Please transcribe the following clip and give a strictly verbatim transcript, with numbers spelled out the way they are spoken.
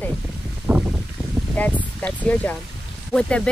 That's that's your job. With the